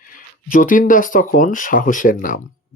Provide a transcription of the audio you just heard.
যতীন দাস তখন সাহসের নাম।